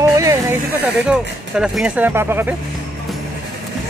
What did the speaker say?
Kuya, naisip ko, sabi ko, sa Las Piñas na lang papakabit.